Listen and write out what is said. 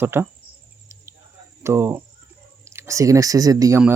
তো সেকেন্ড এক্সারসাইজের দিকে আমরা।